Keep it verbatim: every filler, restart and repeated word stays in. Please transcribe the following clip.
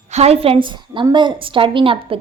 Hi friends, நம்ம ஸ்டார்ட்வின் app.